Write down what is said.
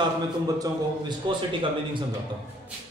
साथ में तुम बच्चों को विस्कोसिटी का मीनिंग समझाता हूँ।